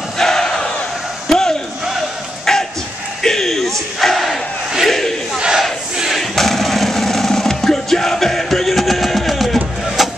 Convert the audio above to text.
L. N. At ease. At ease. Good job, man, bringing it in.